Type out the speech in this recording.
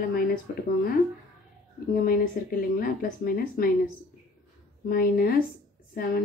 Minus போட்டுக்கோங்க. இங்கே minus இருக்குது இல்லைங்களா? Plus minus minus minus 7.